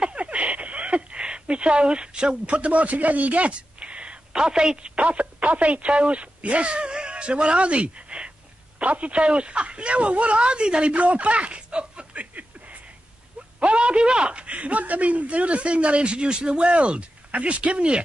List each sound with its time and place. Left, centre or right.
0.0 s a sound: right
4.3 s a woman's voice: centre
4.9 s speech: right
13.6 s a man's voice: right